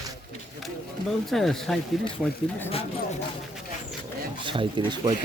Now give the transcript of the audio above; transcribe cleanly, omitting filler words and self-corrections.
বলছে 37, 35। 37, 35।